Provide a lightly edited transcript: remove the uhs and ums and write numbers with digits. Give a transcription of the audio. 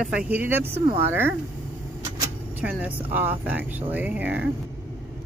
If I heated up some water, turn this off actually here.